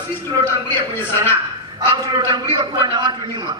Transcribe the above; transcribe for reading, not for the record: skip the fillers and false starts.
Sisi tuliotangulia kwenye sanaa au tuliotangulia kuwa na watu nyuma.